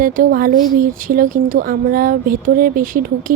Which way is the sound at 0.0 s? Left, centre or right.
Right.